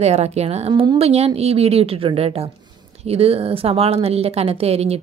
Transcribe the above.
തയ്യാറാക്കിയാണ്. മുമ്പ് ഞാൻ ഈ വീഡിയോ ഇട്ടിട്ടുണ്ട് കേട്ടോ. ഇത് സവാള നല്ല കനത്തെ അരിഞ്ഞിട്ട്.